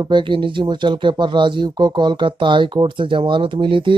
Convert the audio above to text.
रुपए की निजी मुचलके पर राजीव को कोलकाता हाई कोर्ट से जमानत मिली थी।